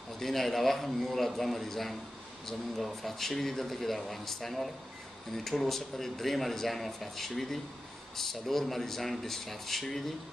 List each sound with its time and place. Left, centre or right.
0.2 s speech: centre